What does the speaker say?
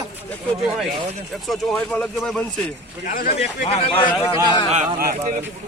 164, 164 માં લખજો ભાઈ, બનશે.